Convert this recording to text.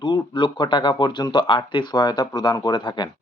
2 লক্ষ টাকা পর্যন্ত আর্থিক সহায়তা প্রদান করে থাকেন।